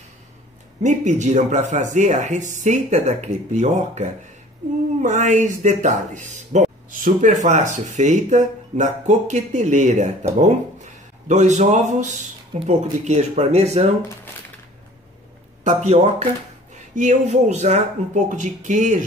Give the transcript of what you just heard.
Me pediram para fazer a receita da crepioca com mais detalhes. Bom, super fácil, feita na coqueteleira, tá bom? 2 ovos, um pouco de queijo parmesão, tapioca, e eu vou usar um pouco de queijo.